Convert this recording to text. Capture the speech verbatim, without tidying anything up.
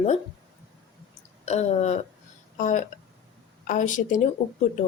ആവശ്യത്തിന് ഉപ്പിട്ട്.